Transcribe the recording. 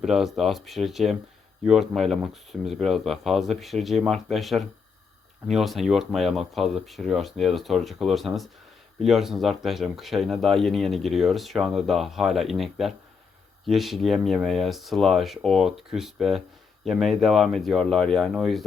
Biraz daha az pişireceğim. Yoğurt mayalamak sütümüzü biraz daha fazla pişireceğim arkadaşlar. Niye olsan yoğurt mayalamak fazla pişiriyorsun diye de soracak olursanız, biliyorsunuz arkadaşlarım, kış ayına daha yeni yeni giriyoruz. Şu anda daha hala inekler yeşil yem yemeye, silaj, ot, küspe yemeye devam ediyorlar yani. O yüzden.